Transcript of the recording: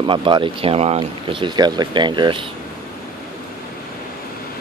My body cam on because these guys look dangerous.